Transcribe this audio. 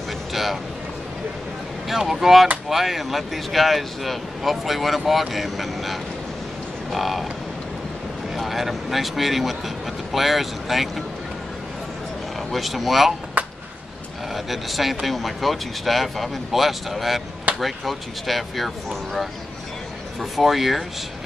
But you know, we'll go out and play and let these guys hopefully win a ball game. And you know, I had a nice meeting with the players and thanked them, wished them well. I did the same thing with my coaching staff. I've been blessed. I've had a great coaching staff here for 4 years.